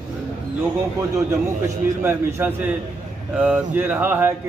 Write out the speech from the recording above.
लोगों को जो जम्मू कश्मीर में हमेशा से ये रहा है कि।